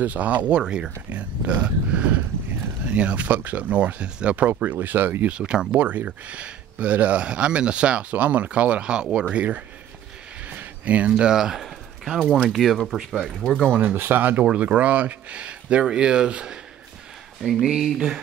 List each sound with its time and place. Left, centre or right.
0.0 s speech: right
5.3 s speech: centre
10.5 s a sound: right
11.1 s speech: centre
13.7 s speech: right
14.5 s speech: right
17.4 s speech: centre